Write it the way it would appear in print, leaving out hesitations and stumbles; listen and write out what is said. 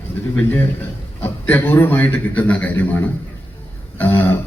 അതൊരു വലിയ അത്യപൂർവമായിട്ട് കിട്ടുന്ന കാര്യമാണ്.